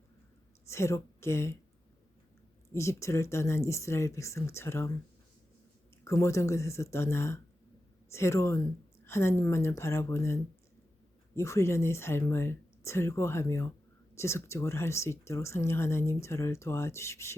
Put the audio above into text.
새롭게 이집트를 떠난 이스라엘 백성처럼 그 모든 것에서 떠나 새로운 하나님만을 바라보는 이 훈련의 삶을 즐거워하며 지속적으로 할 수 있도록 성령 하나님 저를 도와주십시오.